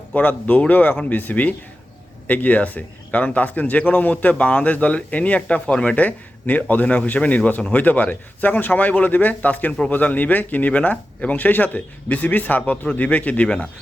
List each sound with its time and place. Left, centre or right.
0.1 s speech: left